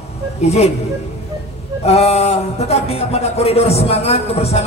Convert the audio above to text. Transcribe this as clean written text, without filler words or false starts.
Izin. Tetap pada koridor semangat kebersamaan.